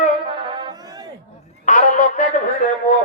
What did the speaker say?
আর লোকের ভিড়ে।